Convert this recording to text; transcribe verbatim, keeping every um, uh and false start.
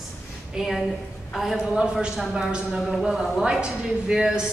And I have a lot of first-time buyers, and they'll go, well, I like to do this.